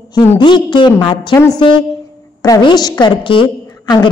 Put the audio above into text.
हिंदी के माध्यम से प्रवेश करके।